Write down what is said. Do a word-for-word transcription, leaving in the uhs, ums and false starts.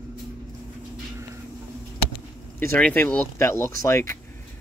Is there anything that, look, that looks like